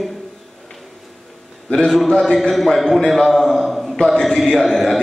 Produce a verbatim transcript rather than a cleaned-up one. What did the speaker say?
Rezultate cât mai bune la toate filialele.